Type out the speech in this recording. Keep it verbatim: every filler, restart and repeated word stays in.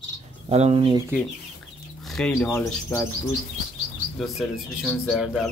الان اون یکی خیلی حالش بد بود، دو سه روز پیش اون زرده.